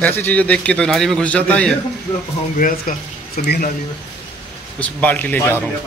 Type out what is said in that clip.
ऐसी चीजें देख के तो नाली में घुस जाता है ये। पूरा पाँव गया इसका सुनिए नाली में। उस बाल्टी लेके आ रहा हूँ।